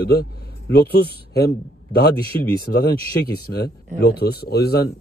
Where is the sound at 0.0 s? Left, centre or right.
Left.